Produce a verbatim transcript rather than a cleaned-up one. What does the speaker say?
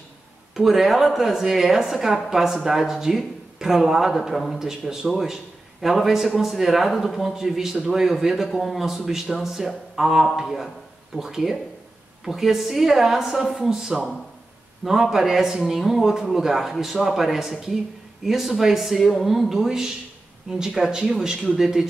Por ela trazer essa capacidade de pralada para muitas pessoas, ela vai ser considerada do ponto de vista do Ayurveda como uma substância ápia. Por quê? Porque se essa função não aparece em nenhum outro lugar e só aparece aqui, isso vai ser um dos indicativos que o detetive